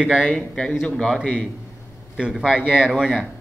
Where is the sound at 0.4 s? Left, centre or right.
Centre.